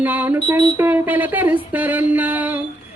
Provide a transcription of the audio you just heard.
అనుకుంటూ పలకరిస్తారన్నా.